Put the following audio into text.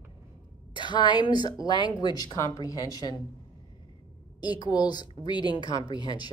Times language comprehension equals reading comprehension.